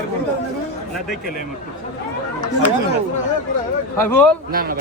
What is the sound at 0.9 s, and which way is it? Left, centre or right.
Speech, centre.